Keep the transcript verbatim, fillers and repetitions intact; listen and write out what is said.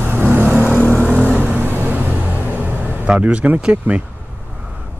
Thought he was gonna kick me.